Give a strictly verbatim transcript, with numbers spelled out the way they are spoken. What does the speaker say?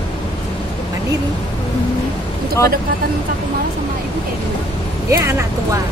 Cukup mandiri. Untuk kedekatan Kak Kumala sama ibu kayak gimana? Dia anak tua.